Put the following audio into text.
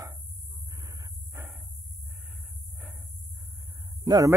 No,